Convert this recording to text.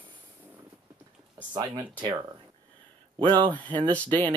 Assignment Terror. Well, in this day and